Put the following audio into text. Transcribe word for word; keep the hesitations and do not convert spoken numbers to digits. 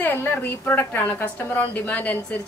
എല്ലാം റീപ്രൊഡക്റ്റ് ആണ്. Customer on demand അനുസരിച്ച്.